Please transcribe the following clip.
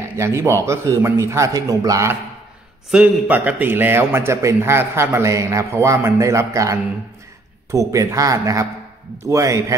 อย่างที่บอกก็คือมันมีธาตุเทคโนบลาส ซึ่งปกติแล้วมันจะเป็นธาตุแมลงนะครับเพราะว่ามันได้รับการ ถูกเปลี่ยนธาตุนะครับด้วยแพ